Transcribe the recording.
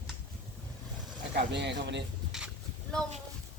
อากาศเป็นยังไงครับวันนี้ ลม